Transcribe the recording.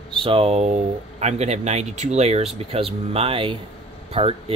So I'm going to have 92 layers because my part